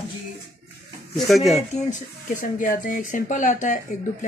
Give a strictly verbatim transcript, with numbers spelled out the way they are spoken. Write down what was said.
जी। इसका क्या? तीन किस्म के आते हैं, एक सिंपल आता है, एक डुप्लेक्स।